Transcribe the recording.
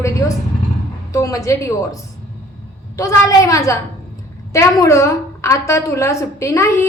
दिवस, तो म्हणजे डिवोर्स तो झालाय माझा, त्यामुळं आता तुला सुट्टी नाही.